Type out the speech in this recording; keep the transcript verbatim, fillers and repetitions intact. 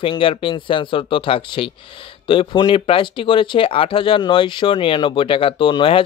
Fingerprint sensor তো থাকছেই। তো এই ফোনের প্রাইসটি করেছে আট হাজার নয়শো নিরানব্বই টাকা। তো নয় হাজার।